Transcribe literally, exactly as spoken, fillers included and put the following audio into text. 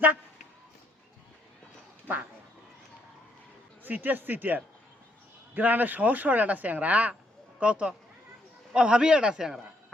যা। পাগলা। সিটের সিটের গ্রামের সহজ সরল একটা চ্যাংরা, কত অভাবী একটা চ্যাংরা।